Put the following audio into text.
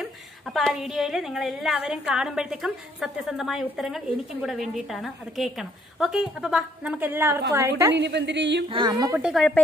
അപ്പൊ ആ വീഡിയോയിൽ നിങ്ങൾ എല്ലാവരും കാണുമ്പോഴത്തേക്കും സത്യസന്ധമായ ഉത്തരങ്ങൾ എനിക്കും കൂടെ വേണ്ടിയിട്ടാണ്, അത് കേൾക്കണം. ഓക്കെ, അപ്പൊ ബാ നമുക്ക് എല്ലാവർക്കും ആയിട്ട്. അമ്മുക്കുട്ടി കുഴപ്പമില്ല.